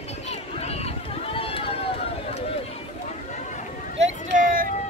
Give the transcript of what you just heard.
Next.